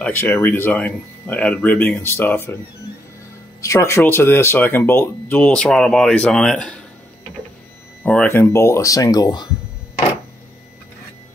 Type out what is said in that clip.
Actually, I redesigned, I added ribbing and stuff and structural to this so I can bolt dual throttle bodies on it, or I can bolt a single.